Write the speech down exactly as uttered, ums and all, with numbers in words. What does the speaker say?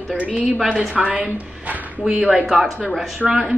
thirty by the time we like got to the restaurant.